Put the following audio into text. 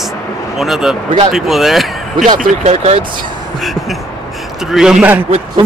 One of the people there. We got 3 credit cards. 3. With